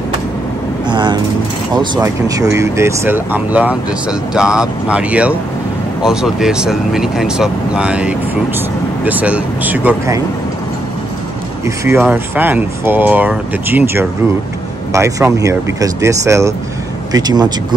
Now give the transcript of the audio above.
And also I can show you they sell amla, they sell dab, nariyal. Also they sell many kinds of like fruits. They sell sugar cane. If you are a fan for the ginger root, buy from here because they sell pretty much good.